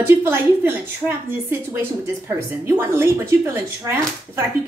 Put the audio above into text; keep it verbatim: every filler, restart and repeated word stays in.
But you feel like you're feeling trapped in this situation with this person. You want to leave, but you're feeling trapped. You feel like you